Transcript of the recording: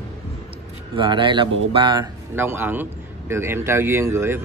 Và đây là bộ ba đông ẩn được em Trao Duyên gửi.